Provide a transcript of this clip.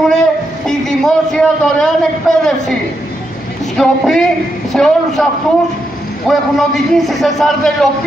Τη δημόσια δωρεάν εκπαίδευση. Σιωπή σε όλους αυτούς που έχουν οδηγήσει σε σαρδελοποίηση.